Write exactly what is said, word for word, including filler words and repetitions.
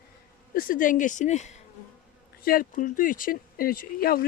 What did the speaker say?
Isı dengesini güzel kurduğu için yavru.